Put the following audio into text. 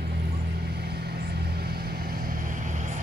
(no speech)